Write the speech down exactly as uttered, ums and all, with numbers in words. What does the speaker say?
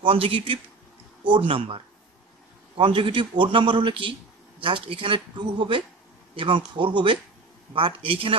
Consecutive odd number. Consecutive odd number হলে কি, just এখানে টু হবে এবং ফোর হবে, বাট এইখানে।